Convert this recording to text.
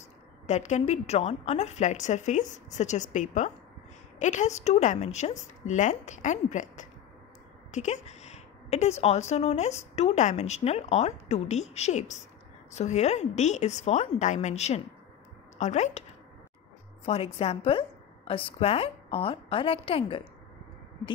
That can be drawn on a flat surface such as paper. It has two dimensions, length and breadth. ठीक है? It is also known as two-dimensional or 2D shapes. So here D is for dimension. Alright. For example, a square or a rectangle.